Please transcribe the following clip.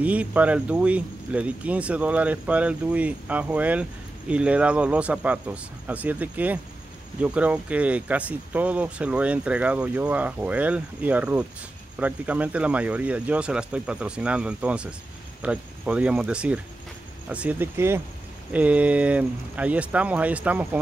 Y para el Dewey le di 15 dólares para el Dewey a Joel y le he dado los zapatos. Así es de que yo creo que casi todo se lo he entregado yo a Joel y a Ruth. Prácticamente la mayoría yo se la estoy patrocinando, entonces, podríamos decir. Así es de que ahí estamos con